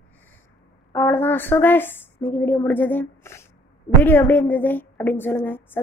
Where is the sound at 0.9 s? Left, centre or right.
Centre.